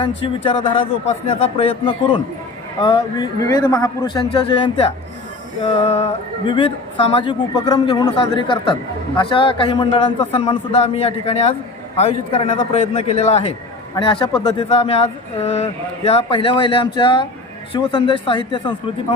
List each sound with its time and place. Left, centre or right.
0.0 s a man's voice: centre